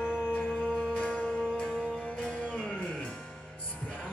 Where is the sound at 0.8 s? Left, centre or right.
Left.